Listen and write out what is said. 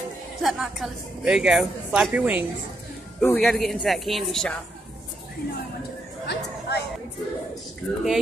Flap my colorful There you go. Flap your wings. Ooh, we got to get into that candy shop. I know I want to. There.